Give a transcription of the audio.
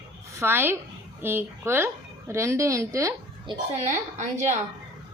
5 equal ரெண்டு into X என்ன? அஞ்சா?